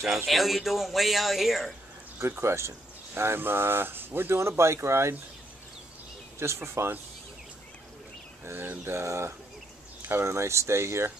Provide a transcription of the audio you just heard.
What the hell you doing way out here? Good question. We're doing a bike ride just for fun and having a nice stay here.